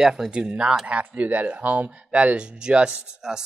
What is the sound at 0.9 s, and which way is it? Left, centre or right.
Speech, right.